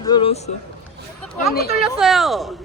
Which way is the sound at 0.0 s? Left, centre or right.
Centre.